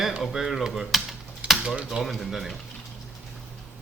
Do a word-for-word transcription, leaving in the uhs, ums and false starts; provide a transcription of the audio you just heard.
available 이걸 넣으면 된다네요.